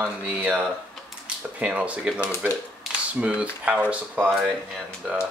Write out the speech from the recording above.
On the panels to give them a bit smooth power supply and